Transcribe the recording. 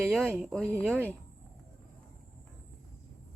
Oi, oi, oi.